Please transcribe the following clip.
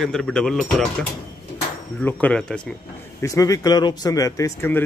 अंदर भी double locker आपका लॉकर रहता है इसमें। इसमें भी कलर ऑप्शन रहते हैं इसके अंदर।